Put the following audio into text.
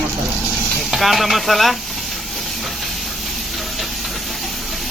कांदा मसाला.